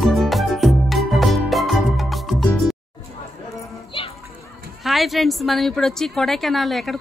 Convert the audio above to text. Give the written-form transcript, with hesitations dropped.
hi friends, మనం ఇప్పుడు వచ్చి కొడైకెనాల్ ఎక్కడికి